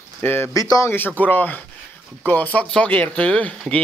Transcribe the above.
Bitang, és akkor a szakértő, G.